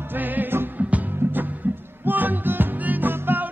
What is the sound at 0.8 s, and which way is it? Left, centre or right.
Music, right.